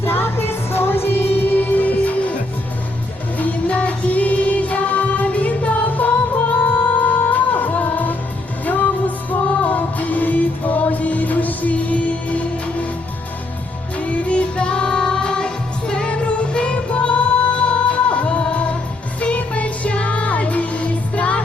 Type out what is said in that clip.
Страхи свої, він надія, він допомога, в ньому спокій твоїй душі. Ти віддай все в руки Бога, всі печалі, страхи.